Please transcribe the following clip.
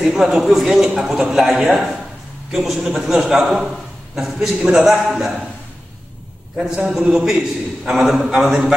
Χτύπημα το οποίο βγαίνει από τα πλάγια και όπως είναι πατημένος κάτω, να χτυπήσει και με τα δάχτυλα. Κάτι σαν προειδοποίηση, άμα δεν υπάρχει.